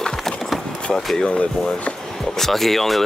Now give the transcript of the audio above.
Fuck it, you only live once. Fuck it, you only live.